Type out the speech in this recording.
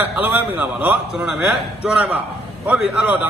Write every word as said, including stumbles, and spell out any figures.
အားလုံးပဲမင်္ဂလာပါနော်ကျွန်တော်နာမည်ကျော်နိုင်ပါ။ဟုတ်ပြီအဲ့တော့ဒါ။